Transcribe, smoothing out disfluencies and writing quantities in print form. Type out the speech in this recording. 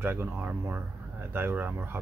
Dragon Armor diorama or Hot.